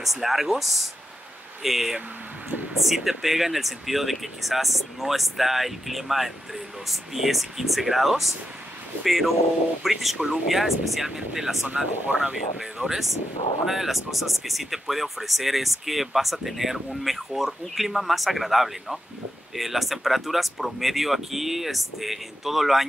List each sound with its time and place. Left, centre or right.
0.0 s speech: centre
11.6 s speech: right
12.7 s speech: centre